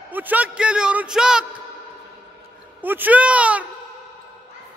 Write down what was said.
Uçak geliyor, uçak. Uçuyor.